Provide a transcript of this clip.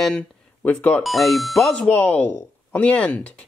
And we've got a Buzzwole on the end.